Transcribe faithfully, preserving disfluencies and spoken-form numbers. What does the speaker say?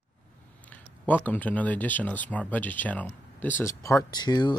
Welcome to another edition of the Smart Budget Channel. This is part two.